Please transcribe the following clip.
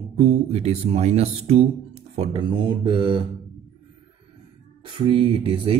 2 it is -2, for the node 3 it is